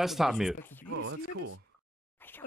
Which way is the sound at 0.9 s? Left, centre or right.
Right.